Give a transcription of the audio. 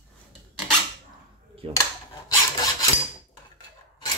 Aqui, ó.